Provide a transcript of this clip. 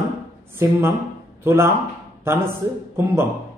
சிம்மம், துலாம், தனுசு, கும்பம்.